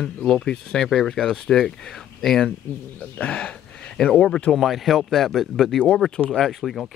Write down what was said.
A little piece of sandpaper's got to stick, and an orbital might help that, but the orbital's actually going to